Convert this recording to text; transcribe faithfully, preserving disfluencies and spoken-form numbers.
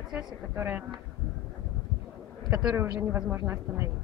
Процессы, которые, которые уже невозможно остановить.